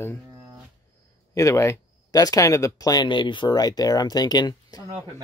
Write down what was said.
Either way, that's kind of the plan maybe for right there, I'm thinking. I don't know if it